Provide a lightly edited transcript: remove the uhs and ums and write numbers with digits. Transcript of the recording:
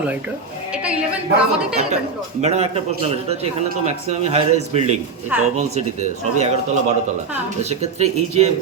এটা? এটা 11 ফ্লোর, আমাদেরটা 11 ফ্লোর। ম্যাডাম, একটা প্রশ্ন আছে, সেটা হচ্ছে এখানে তো ম্যাক্সিমামই high rise building এই তপোবন সিটিতে সবই 11 তলা 12 তলা। তো সেক্ষেত্রে এই যে